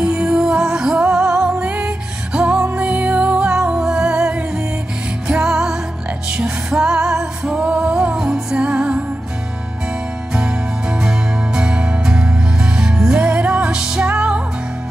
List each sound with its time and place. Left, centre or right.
0.0 s music: centre
10.3 s music: centre